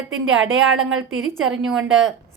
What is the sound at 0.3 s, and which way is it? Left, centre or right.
A woman's voice, right.